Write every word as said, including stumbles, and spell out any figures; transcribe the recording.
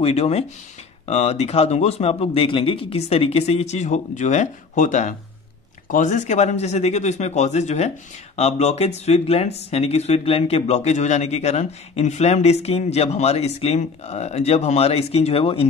Video में दिखा दूंगा, उसमें आप लोग देख लेंगे कि किस तरीके से ये चीज़ हो, जो है होता है। कॉजेज के बारे में जैसे देखें तो इसमें कॉजेज जो है blockage sweat glands, यानी कि स्वेट ग्लैंड के ब्लॉकेज हो जाने के कारण, इन्फ्लेम्ड स्किन, जब हमारे स्किन जब हमारा स्किन जो है वो।